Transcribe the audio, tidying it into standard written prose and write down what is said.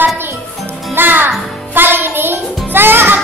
Nah, kali ini saya